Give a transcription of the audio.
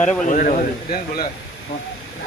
બોલે.